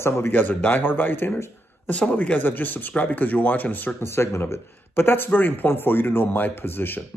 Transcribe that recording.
Some of you guys are diehard Valuetainers, and some of you guys have just subscribed because you're watching a certain segment of it. But that's very important for you to know my position.